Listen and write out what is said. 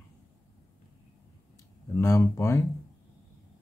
6.